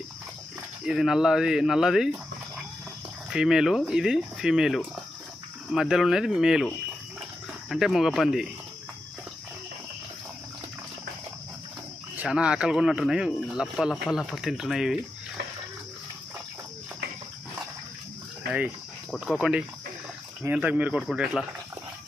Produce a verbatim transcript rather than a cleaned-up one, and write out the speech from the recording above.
ఇది నల్లది, నల్లది ఫీమేలు, ఇది ఫీమేలు, మధ్యలో ఉన్నది మేలు, అంటే మగపంది. చాలా ఆకలిగా ఉన్నట్టున్నాయి, లప్ప లప్ప లప్ప తింటున్నాయి ఇవి. అయ్యి కొట్టుకోకండి, మీ అంతకు మీరు కొట్టుకుంటే ఎట్లా?